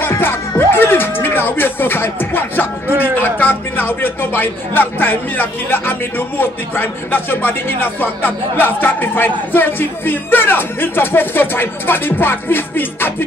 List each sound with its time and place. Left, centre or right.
0.0 s music: left
3.0 s speech: left